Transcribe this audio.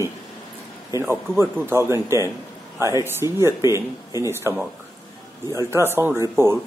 In October 2010, I had severe pain in stomach. The ultrasound report.